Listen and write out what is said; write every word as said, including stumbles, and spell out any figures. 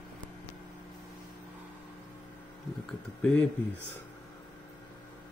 Look at the babies.